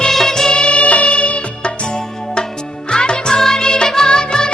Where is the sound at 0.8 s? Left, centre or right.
Left.